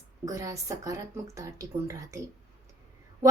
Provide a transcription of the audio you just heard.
घरात सकारात्मकता टिकून राहते.